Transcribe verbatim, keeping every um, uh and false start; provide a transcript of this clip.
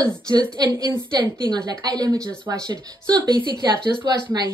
It was just an instant thing. I was like, I let me just wash it. So basically, I've just washed my